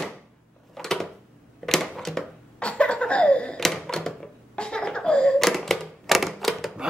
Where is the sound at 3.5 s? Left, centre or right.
Centre.